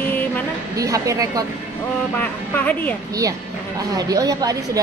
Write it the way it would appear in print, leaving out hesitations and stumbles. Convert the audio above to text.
Mana? Di HP Record. Oh, Pak Hadi ya? Iya, Pak Hadi. Oh ya, Pak Hadi sudah.